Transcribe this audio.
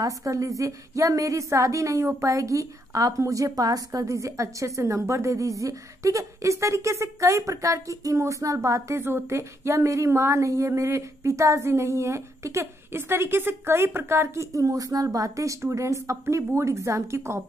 कर लीजिए, या मेरी शादी नहीं हो पाएगी, आप मुझे पास कर दीजिए, अच्छे से नंबर दे दीजिए, ठीक है। इस तरीके से कई प्रकार की इमोशनल बातें जो होते हैं, या मेरी माँ नहीं है, मेरे पिताजी नहीं है, ठीक है। इस तरीके से कई प्रकार की इमोशनल बातें स्टूडेंट्स अपनी बोर्ड एग्जाम की कॉपी।